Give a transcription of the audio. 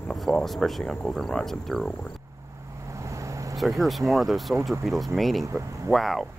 In the fall, especially on goldenrods and thoroughwort. So here's more of those soldier beetles mating, but wow,